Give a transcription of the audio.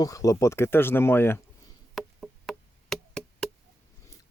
Лопатки теж немає.